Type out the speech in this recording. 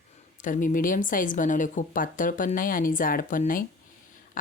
तर मी medium size बनवले, खूप पातळ पण नाही आणि जाड पण नाही.